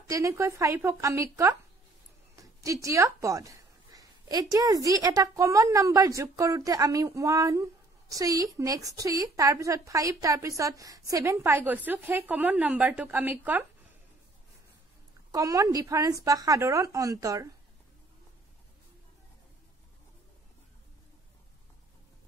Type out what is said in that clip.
তেনেকৈ 5ক আমি ক'ম তৃতীয় পদ। এতিয়া যি এটা কমন নাম্বাৰ যোগ কৰোঁতে আমি 1 3 নেক্সট 3 তাৰপিছত 5 তাৰপিছত 7 পাই গৈছো, সেই কমন নাম্বাৰটোক আমি ক'ম কমন ডিফাৰেন্স বা সাধাৰণ অন্তৰ।